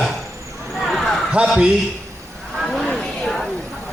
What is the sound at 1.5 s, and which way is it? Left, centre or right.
Speech, centre.